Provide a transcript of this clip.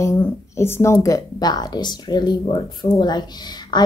It's not good, bad. It's really workful. Like, I